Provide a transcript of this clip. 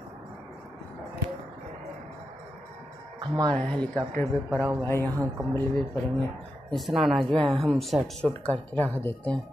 हमारा हेलीकॉप्टर भी पड़ा हुआ है, यहाँ कंबल भी पड़े हुए हैं। सिरहाना जो है हम सेट सुट करके रख देते हैं।